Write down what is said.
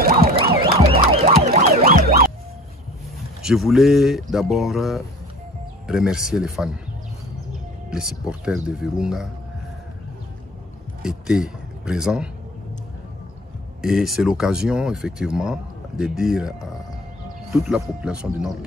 Je voulais d'abord remercier les fans, les supporters de Virunga étaient présents et c'est l'occasion effectivement de dire à toute la population du Nord.